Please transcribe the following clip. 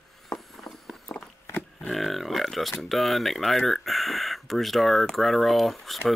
And we got Justin Dunn, Nick Neidert, Brusdar Graterol,